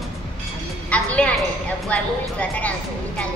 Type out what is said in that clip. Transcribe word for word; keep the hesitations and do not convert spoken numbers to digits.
Agumea ne ɛboa mu wuli ata ka so mitale.